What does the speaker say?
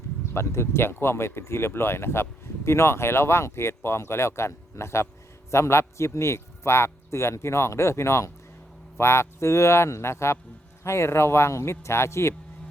บันทึกแจ้งความไว้เป็นที่เรียบร้อยนะครับ พี่น้องให้ระวังเพจปลอมก็แล้วกันนะครับสำหรับคลิปนี้ฝากเตือนพี่น้องเด้อพี่น้อง ฝากเตือนนะครับ ให้ระวังมิจฉาชีพ